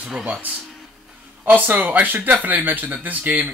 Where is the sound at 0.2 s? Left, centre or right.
Right.